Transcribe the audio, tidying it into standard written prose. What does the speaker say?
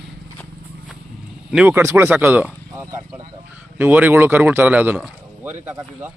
ನೀವು ಕಟ್ಸ್ಕೊಳ್ಳೆ ಸಾಕೋದು? ಹಾಂ, ಕಟ್ಕೊಳ್ಳಿ ಸರ್. ನೀವು ಓರಿಗಳು ಕರುಗಳು ತರಲ್ಲ ಯಾವುದನ್ನು? ಓರಿ ತಗೋತಿದ್ದೋ.